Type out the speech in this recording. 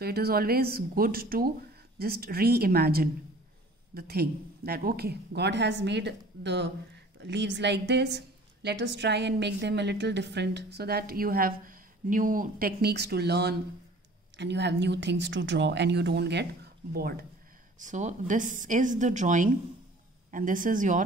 So it is always good to just reimagine the thing that, okay, God has made the leaves like this. Let us try and make them a little different so that you have new techniques to learn and you have new things to draw and you don't get bored. So this is the drawing and this is your